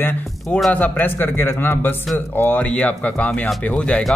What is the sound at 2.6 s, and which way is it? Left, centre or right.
Speech, centre.